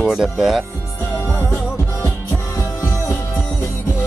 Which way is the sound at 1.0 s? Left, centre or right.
Left.